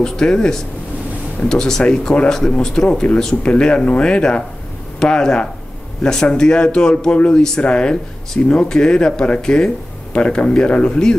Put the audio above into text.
Ustedes. Entonces ahí Koraj demostró que su pelea no era para la santidad de todo el pueblo de Israel, sino que era ¿para qué? Para cambiar a los líderes.